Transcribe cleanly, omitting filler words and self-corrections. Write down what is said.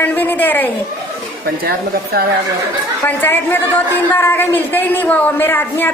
भी नहीं दे रहे हैं। पंचायत में कब से आ रहे हैं आप? पंचायत में तो 2-3 बार आ गए, मिलते ही नहीं वो। मेरा आदमी।